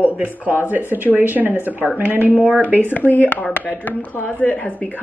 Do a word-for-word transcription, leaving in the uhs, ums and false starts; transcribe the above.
This closet situation in this apartment anymore. Basically, our bedroom closet has become